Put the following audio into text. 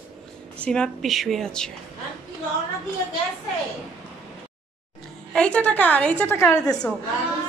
সীমাপ্পি শুয়ে আছে। এই চাটা কার? এই চাটা কার দেছো?